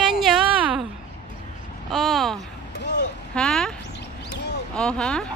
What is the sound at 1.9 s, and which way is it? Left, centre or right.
Speech, centre.